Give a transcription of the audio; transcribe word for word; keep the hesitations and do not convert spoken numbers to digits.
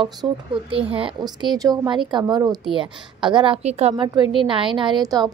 Suit होते हैं उसकी जो हमारी कमर होती है, अगर आपकी कमर ट्वेंटी नाइन आ रही है तो आप।